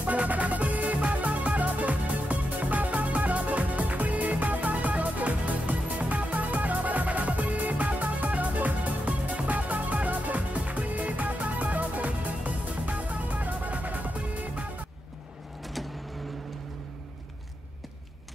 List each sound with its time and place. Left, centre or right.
0.0 s music: right